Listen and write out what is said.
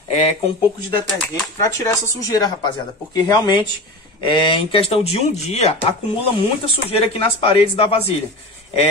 com um pouco de detergente para tirar essa sujeira, rapaziada. Porque realmente, em questão de um dia, acumula muita sujeira aqui nas paredes da vasilha.